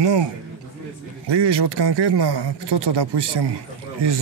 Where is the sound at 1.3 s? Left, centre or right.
Right.